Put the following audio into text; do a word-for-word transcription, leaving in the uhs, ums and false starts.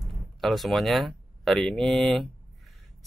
Halo semuanya, hari ini.